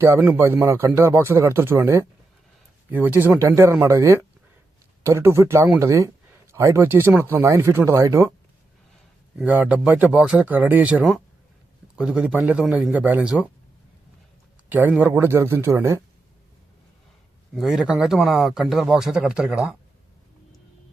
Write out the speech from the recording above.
Cabin ఇది మన container box అయితే కడతారు చూడండి. ఇది వచ్చేసి మన 10 టైర్ అనమాట. ఇది 32 ఫీట్ లాంగ్ ఉంటుంది. హైట్ వచ్చేసి మనకు 9 ఫీట్ ఉంటుంది హైట్. ఇంకా డబ్బా అయితే బాక్స్ అయితే రెడీ చేశారు. కొద్ది కొద్ది పనులు అయితే ఉన్నాయి ఇంకా బ్యాలెన్స్. క్యాబిన్ వరకు కూడా జరుగుతుంది చూడండి. ఇంకా ఈ రకంగా అయితే మన కంటైనర్ బాక్స్ అయితే కడతారు ఇక్కడ.